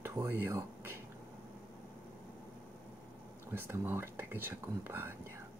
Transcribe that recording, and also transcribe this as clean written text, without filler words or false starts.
Tuoi occhi, questa morte che ci accompagna.